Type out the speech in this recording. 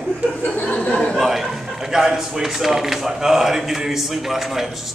Like, a guy just wakes up and he's like, oh, I didn't get any sleep last night. It was just